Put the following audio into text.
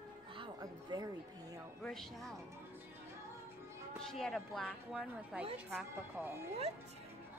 Wow, I'm very pale. Rochelle. She had a black one with like tropical. What?